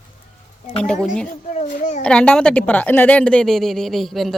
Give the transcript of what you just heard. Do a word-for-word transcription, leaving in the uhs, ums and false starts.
എന്റെ കുഞ്ഞിന് രണ്ടാമത്തെ ടിപ്പറ. എന്നാ അതേ ഉണ്ട്, ദേ ദേ ദേ ദേ ദേ വെന്ത.